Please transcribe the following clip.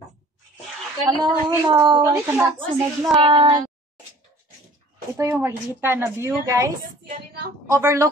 Hello, hello! Welcome back to my vlog. Ito yung makikita na view, guys. Overlook.